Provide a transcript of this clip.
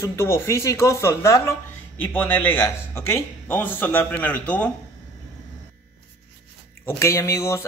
Un tubo físico, soldarlo y ponerle gas, ¿ok? Vamos a soldar primero el tubo. Ok, amigos,